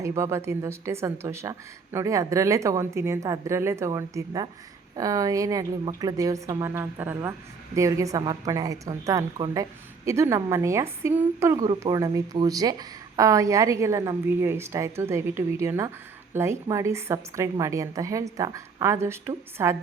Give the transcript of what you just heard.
ಸಾಯಿಬಾಬಾ ತಿಂದಷ್ಟೇ ಸಂತೋಷ. ನೋಡಿ, ಅದರಲ್ಲೇ ತೊಗೊತೀನಿ ಅಂತ ಅದರಲ್ಲೇ ತೊಗೊಂಡು ತಿಂದ. ಏನೇ ಆಗಲಿ ಮಕ್ಕಳು ದೇವ್ರ ಸಮಾನ ಅಂತಾರಲ್ವ, ದೇವ್ರಿಗೆ ಸಮರ್ಪಣೆ ಆಯಿತು ಅಂತ ಅಂದ್ಕೊಂಡೆ. ಇದು ನಮ್ಮ ಮನೆಯ ಸಿಂಪಲ್ ಗುರುಪೌರ್ಣಮಿ ಪೂಜೆ. ಯಾರಿಗೆಲ್ಲ ನಮ್ಮ ವಿಡಿಯೋ ಇಷ್ಟ ಆಯಿತು, ದಯವಿಟ್ಟು ವಿಡಿಯೋನ ಲೈಕ್ ಮಾಡಿ, ಸಬ್ಸ್ಕ್ರೈಬ್ ಮಾಡಿ ಅಂತ ಹೇಳ್ತಾ, ಆದಷ್ಟು ಸಾಧ್ಯ.